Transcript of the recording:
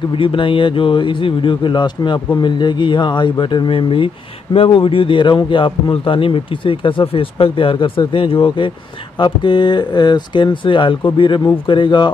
Video बनाई है जो इसी वीडियो के लास्ट में आपको मिल जाएगी। यहाँ आई बटन में भी मैं वो वीडियो दे रहा हूँ कि आप मुल्तानी मिट्टी से कैसा फेस पैक तैयार कर सकते हैं जो कि आपके स्किन से ऑयल को भी रिमूव करेगा।